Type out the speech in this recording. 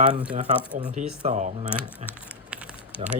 นะครับ องค์ที่สองนะอ่ะ เดี๋ยวให้